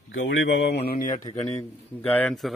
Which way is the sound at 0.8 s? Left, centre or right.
Left.